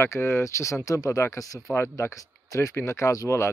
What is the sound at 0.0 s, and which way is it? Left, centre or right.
Speech, left.